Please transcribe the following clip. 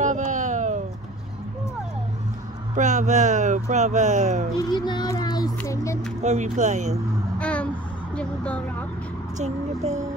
Bravo. Bravo, bravo. Do you know what I was singing? What were you playing? Jingle Bell Rock. Jingle Bell.